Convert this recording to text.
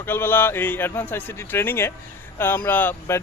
সকালবেলা এই advance ICT ট্রেনিংয়ে আমরা।